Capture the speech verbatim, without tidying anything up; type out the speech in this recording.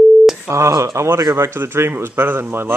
Oh, I want to go back to the dream. It was better than my life.